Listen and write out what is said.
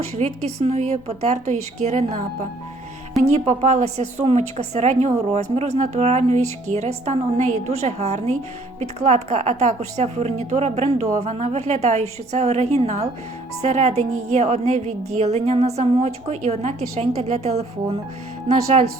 Рідкісної потертої шкіри напа. Мені попалася сумочка середнього розміру з натуральної шкіри, стан у неї дуже гарний, підкладка, а також вся фурнітура брендована, виглядає, що це оригінал. Всередині є одне відділення на замочку і одна кишенька для телефону. На жаль,